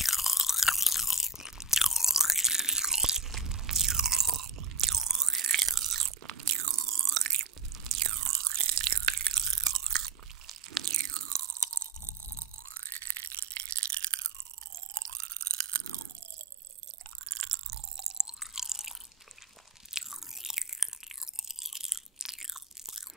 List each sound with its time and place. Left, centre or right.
0.5 s chewing: centre
3.4 s chewing: right
12.7 s a sound: right
15.0 s chewing: right
17.3 s drip: right
18.2 s chewing: centre
21.6 s crunch: centre